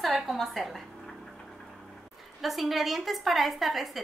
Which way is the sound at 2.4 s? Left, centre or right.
Centre.